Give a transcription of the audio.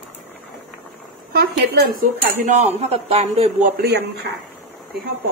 พอเห็ดเริ่มสุกค่ะพี่น้อง เฮาก็ตามด้วยบวบเหลี่ยมค่ะ ที่เฮาป